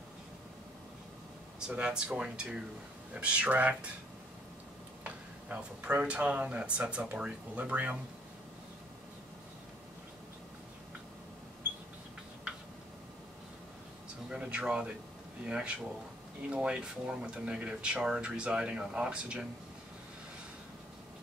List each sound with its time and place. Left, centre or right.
1.7 s speech: centre
5.0 s speech: centre
14.3 s speech: centre